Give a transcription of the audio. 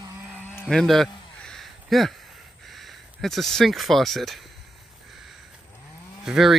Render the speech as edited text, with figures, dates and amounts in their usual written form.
And yeah, it's a sink faucet. Very